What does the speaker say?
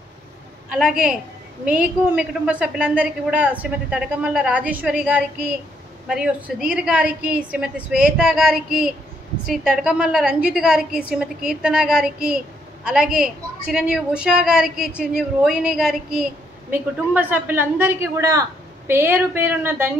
అలాగే మీకు మీ కుటుంబ సభ్యులందరికీ కూడా శ్రీమతి తడకమల్ల రాజేశ్వరి గారికి మరియు సుధీర్ గారికి, శ్రీమతి శ్వేత గారికి, శ్రీ తడకమల్ల రంజిత్ గారికి, శ్రీమతి కీర్తన గారికి, అలాగే చిరంజీవి ఉషా గారికి, చిరంజీవి రోహిణి గారికి, మీ కుటుంబ సభ్యులందరికీ కూడా పేరు పేరున్న.